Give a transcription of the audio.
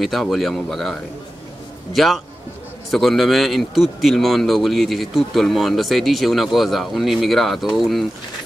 Metà vogliamo pagare. Già, secondo me, in tutto il mondo politici, tutto il mondo, se dice una cosa, un immigrato, un